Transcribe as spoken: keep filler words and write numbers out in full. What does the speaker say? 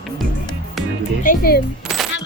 ไหนดูดิ ให้ชิม